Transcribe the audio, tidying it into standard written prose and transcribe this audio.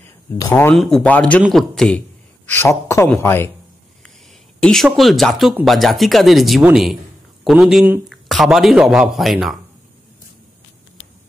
ধন উপার্জন করতে সক্ষম হয়। এই সকল জাতক বা জাতিকাদের জীবনে কোনোদিন খাবারের অভাব হয় না।